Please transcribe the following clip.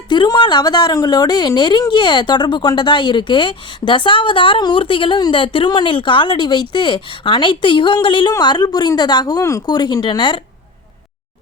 திருமால் அவதாரங்களோடு நெருங்கிய தொடர்பு கொண்டதாக இருக்கு. தசாவதார மூர்த்திகளும் இந்த திருமண்ணில் காலடி வைத்து அனைத்து யுகங்களிலும் அருள் புரிந்ததாகவும் கூறுகின்றனர்.